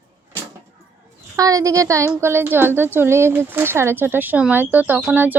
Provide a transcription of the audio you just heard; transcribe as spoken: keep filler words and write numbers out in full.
আর এদিকে টাইম কলের জল তো চলে এসেছে সাড়ে ছটার সময়, তো তখন আর।